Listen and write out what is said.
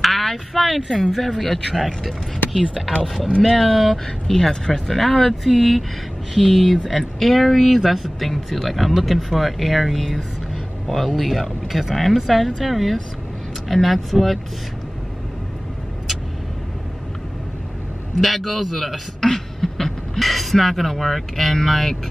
I find him very attractive. He's the alpha male. He has personality. He's an Aries. That's the thing too. Like, I'm looking for an Aries or a Leo because I am a Sagittarius, and that's what that goes with us. It's not gonna work. And like,